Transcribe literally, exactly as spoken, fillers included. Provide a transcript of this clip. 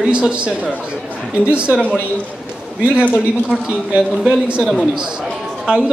Research Center. In this ceremony, we'll have a ribbon cutting and unveiling ceremonies. I would